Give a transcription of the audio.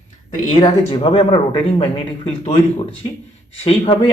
তো এর আগে যেভাবে আমরা rotating magnetic field তৈরি করেছি, সেইভাবে।